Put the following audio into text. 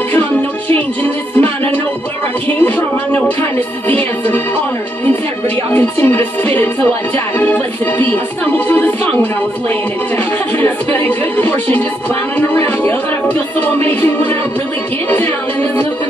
Come, no change in this mind. I know where I came from. I know kindness is the answer. Honor, integrity, I'll continue to spit it till I die. Blessed be. I stumbled through the song when I was laying it down. And I spent a good portion just clowning around. Yeah, but I feel so amazing when I really get down. And there's nothing.